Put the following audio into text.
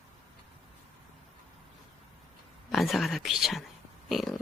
만사가 다 귀찮아요.